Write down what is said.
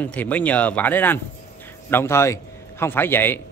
Thì mới nhờ vả đến anh. Đồng thời không phải vậy.